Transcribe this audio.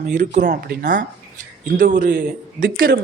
இருக்கிறோம் அப்படின்னா இந்த ஒரு திக்கரை.